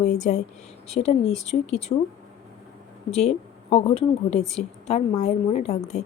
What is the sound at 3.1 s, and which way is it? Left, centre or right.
Speech, left.